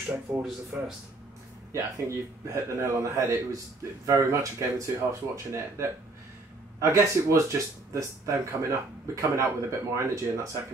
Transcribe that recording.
Straightforward as the first. Yeah, I think you hit the nail on the head. It was very much a game of two halves watching it. I guess it was just them coming out with a bit more energy in that second.